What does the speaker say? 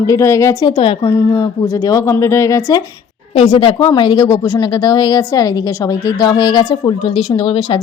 Complete হয়ে গেছে, তো এখন পুজো দেওয়া কমপ্লিট হয়ে গেছে। এই যে দেখো আমার এদিকে গোপুসোনাকে দেওয়া হয়ে গেছে, আর এদিকে সবাইকেই দেওয়া হয়ে গেছে। ফুল টুল দিয়ে সুন্দর করে সাজিয়ে।